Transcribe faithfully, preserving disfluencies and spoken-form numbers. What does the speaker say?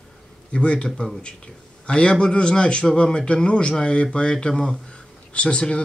И вы это получите. А я буду знать, что вам это нужно, и поэтому сосредоточусь.